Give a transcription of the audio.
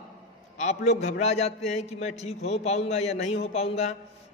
आप लोग घबरा जाते हैं कि मैं ठीक हो पाऊंगा या नहीं हो पाऊंगा।